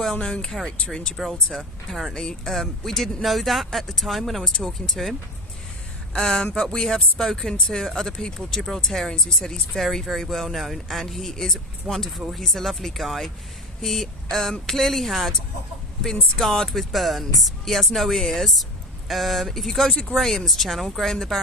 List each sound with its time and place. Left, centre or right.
0.0 s speech: centre
1.1 s speech: centre
6.1 s speech: centre
7.8 s speech: centre
11.9 s speech: centre
12.4 s speech: centre